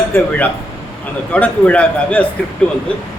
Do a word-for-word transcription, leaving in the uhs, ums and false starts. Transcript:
தொடக்க விழா, அந்த தொடக்க விழாக்காக ஸ்கிரிப்ட் வந்து.